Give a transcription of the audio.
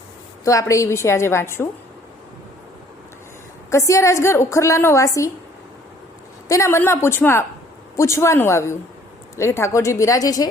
તો આપણે એ વિશે આજે વાંચશું. કસિયા રાજગર ઉખરલાનો વાસી, તેના મનમાં પૂછવાનું આવ્યું. એટલે કે ઠાકોરજી બિરાજે છે.